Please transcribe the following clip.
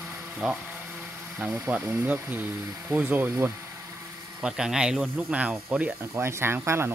Đó, làm cái quạt uống nước thì thôi rồi luôn, quạt cả ngày luôn, lúc nào có điện có ánh sáng phát là nó.